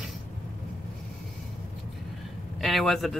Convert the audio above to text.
And it was a